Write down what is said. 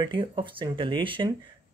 Of scintillation.